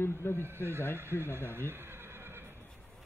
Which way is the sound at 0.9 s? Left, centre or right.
Right.